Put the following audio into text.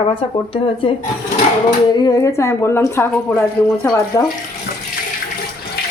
বাছা করতে হয়েছে, ওরও দেরি হয়ে গেছে। আমি বললাম থাক ওপরে আজকে মোছা বাদ দাও।